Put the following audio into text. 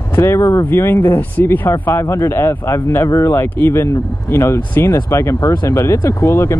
Today we're reviewing the CBR500F. I've never even, you know, seen this bike in person, but it's a cool looking